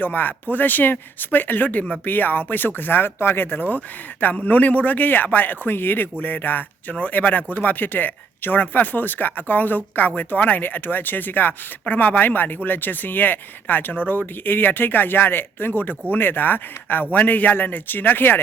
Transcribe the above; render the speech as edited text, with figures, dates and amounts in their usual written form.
တော့မှ possession space အလွတ်တွေမပေးရအောင်ပိတ်ဆို့ကစားသွားခဲ့တယ်လို့ဒါ Noni Madueke ရဲ့အပိုင်အခွင့်အရေးတွေကိုလည်းဒါကျွန်တော်တို့ Everton ဂိုးသမားဖြစ်တဲ့ Jordan Pickford ကအကောင်းဆုံးကာကွယ်သွားနိုင်တဲ့အတွက် Chelsea ကပထမပိုင်းမှာ Nicolas Jackson ရဲ့ဒါကျွန်တော်တို့ဒီ area ထိပ်ကရတဲ့သွင်းဂိုးတဂိုးနဲ့ဒါ1နေရလက်နဲ့ကျေနပ်ခဲ့ရတယ်။